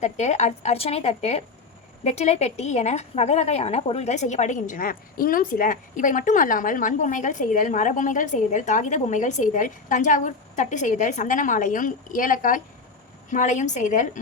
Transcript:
தட்டு, அர்ச்சனை தட்டு, வெற்றிலை பெட்டி என வகை வகையான பொருள்கள் செய்யப்படுகின்றன. இன்னும் சில. இவை மட்டுமல்லாமல் மண் பொம்மைகள் செய்தல், மர பொம்மைகள் செய்தல், காகித பொம்மைகள் செய்தல், தஞ்சாவூர் தட்டு செய்தல், சந்தன மாலையும் ஏலக்காய் மாலையும் செய்தல்.